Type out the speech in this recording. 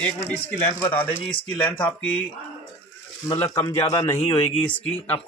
एक मिनट, इसकी लेंथ बता दें जी। इसकी लेंथ आपकी मतलब कम ज़्यादा नहीं होएगी इसकी। आपको।